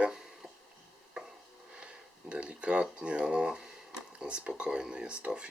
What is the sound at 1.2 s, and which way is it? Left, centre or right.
Stir, centre.